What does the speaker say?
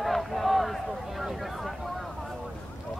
Not really school for a legal stick.